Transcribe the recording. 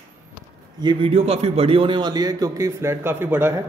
ये वीडियो काफ़ी बड़ी होने वाली है क्योंकि फ्लैट काफ़ी बड़ा है।